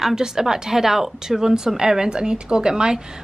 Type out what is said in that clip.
I'm just about to head out to run some errands. I need to go get my